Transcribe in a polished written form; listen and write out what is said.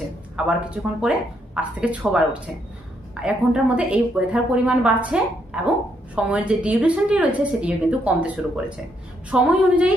আবার কিছুক্ষণ পরে 5 থেকে 6 বার উঠছে। 1 ঘন্টার মধ্যে এই ব্যথার পরিমাণ বাড়ছে এবং সময়ের যে ডিউরেশনটি রয়েছে সেটিও কিন্তু কমতে শুরু করেছে। সময় অনুযায়ী।